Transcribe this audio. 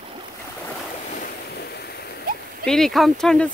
Beanie, come turn this.